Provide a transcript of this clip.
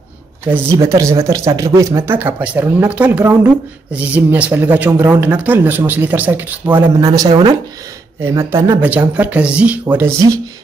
በዚህ በጠርዝ በጠርዝ አድርጎ የት መጣ? Capacitor ኡን ነክቷል። Ground ኡ እዚህ የሚያስፈልጋቸውን ground ነክቷል። እነሱን oscillator circuit ውስጥ በኋላ የምናነሳ ይሆናል። መጣና በ jumper ከዚህ ወደዚህ።